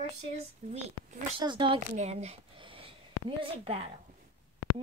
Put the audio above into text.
Versus Doggy Man. Music battle.